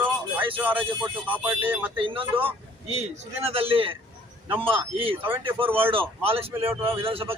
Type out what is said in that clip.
ಆಯುಷು ಆರೋಗ್ಯ ಕೊಟ್ಟು ಕಾಪಾಡಲಿ. ಮತ್ತೆ ಇನ್ನೊಂದು, ಈ ಸುದಿನದಲ್ಲಿ ನಮ್ಮ ಈ 74 ವಾರ್ಡು ಮಹಾಲಕ್ಷ್ಮಿ ಲೇಔಟ್ ವಿಧಾನಸಭಾ.